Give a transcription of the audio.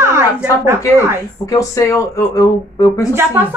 Sabe por quê? Mais. Porque eu sei, eu penso assim. Já Passou.